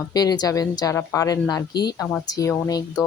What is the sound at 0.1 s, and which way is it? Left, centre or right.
Speech, centre.